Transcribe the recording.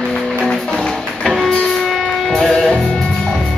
(no speech)